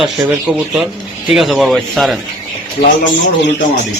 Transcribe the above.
শেপের কবুতর। ঠিক আছে বড় ভাই, সারেন। লাল রঙ নর, হলুদটা মাদি।